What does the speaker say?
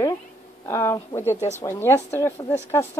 We did this one yesterday for this customer.